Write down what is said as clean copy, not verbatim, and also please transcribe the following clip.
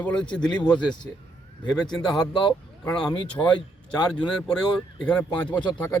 বলেছি দিলীপ ঘোষ এসছে, ভেবে চিন্তে হাত দাও, কারণ আমি 4 জুনের পরেও এখানে 5 বছর থাকার।